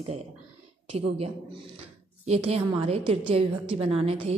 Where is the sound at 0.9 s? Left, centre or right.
Right.